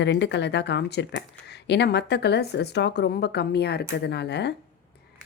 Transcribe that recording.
ரெண்டு கலர் தான் காமிச்சிருப்பேன். ஏன்னா மற்ற கலர்ஸ் ஸ்டாக் ரொம்ப கம்மியாக இருக்கிறதுனால.